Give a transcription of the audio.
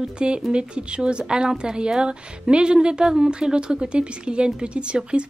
Mes petites choses à l'intérieur, mais je ne vais pas vous montrer l'autre côté puisqu'il y a une petite surprise.